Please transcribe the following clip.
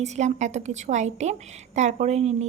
নিয়েছিলাম এত কিছু আইটেম। তারপরে নিয়ে।